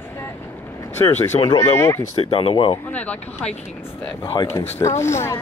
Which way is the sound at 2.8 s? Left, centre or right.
Centre.